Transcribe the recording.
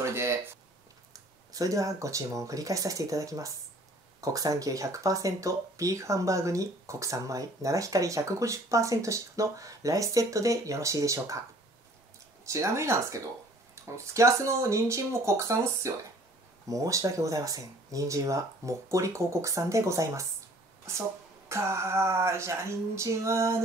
れで。それではご注文を繰り返しさせていただきます。国産牛 100% ビーフハンバーグに国産米7光 150% 使用のライスセットでよろしいでしょうか。ちなみになんですけど、付け合わせの人参も国産っすよね。申し訳ございません。人参はもっこり広告産でございます。そっかー、じゃあ人参は。